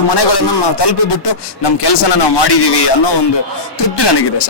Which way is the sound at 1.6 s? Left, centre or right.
Left.